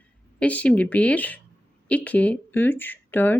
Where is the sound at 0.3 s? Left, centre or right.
Centre.